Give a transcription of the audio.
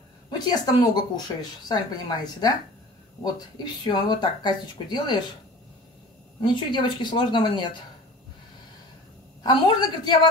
Ну, тесто много кушаешь, сами понимаете, да? Вот, и все. Вот так костичку делаешь. Ничего, девочки, сложного нет. А можно, говорит, я вас